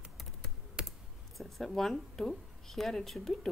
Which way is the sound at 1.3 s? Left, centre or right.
Centre.